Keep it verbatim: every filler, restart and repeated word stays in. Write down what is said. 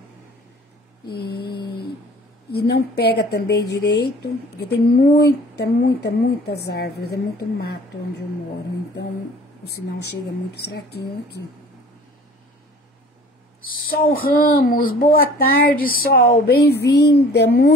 E, e não pega também direito, porque tem muita, muita, muitas árvores, é muito mato onde eu moro, então o sinal chega muito fraquinho aqui. Sol Ramos, boa tarde, Sol, bem-vinda, muito.